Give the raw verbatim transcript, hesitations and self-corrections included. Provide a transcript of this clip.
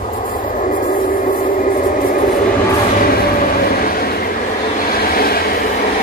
(no speech)